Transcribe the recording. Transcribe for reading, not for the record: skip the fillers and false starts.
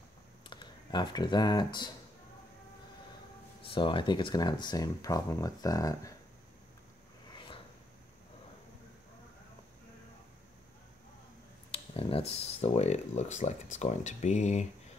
After that, so I think it's going to have the same problem with that. And that's the way it looks like it's going to be.